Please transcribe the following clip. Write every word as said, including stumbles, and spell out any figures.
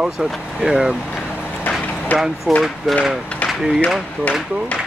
House at um, Danforth uh, area, Toronto.